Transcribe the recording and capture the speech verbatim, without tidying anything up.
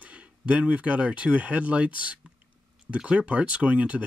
Then we've got our two headlights, the clear parts going into the